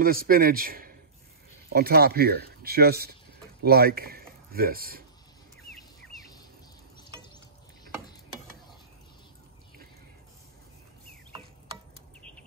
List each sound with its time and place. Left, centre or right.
0.0 s speech: right
12.2 s bird: centre